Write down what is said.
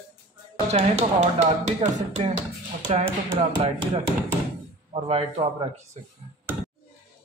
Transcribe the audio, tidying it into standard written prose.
आप चाहें तो और डार्क भी कर सकते हैं और चाहें तो फिर आप लाइट भी रख सकते हैं और वाइट तो आप रख ही सकते हैं।